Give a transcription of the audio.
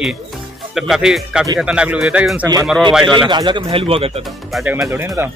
मतलब काफी काफी खतरनाक लुक देता है एकदम संगमरमर और व्हाइट वाला। राजा का महल हुआ करता था। राजा का महल थोड़ी ना था।